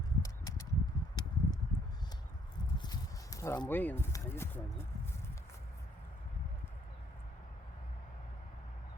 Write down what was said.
잘 안 보이겠네. 이렇게.